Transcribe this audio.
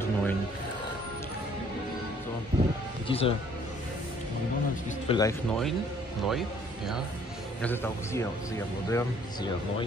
9. So, dieser McDonald's ist vielleicht neu, ja. Es ist auch sehr, sehr modern, sehr neu.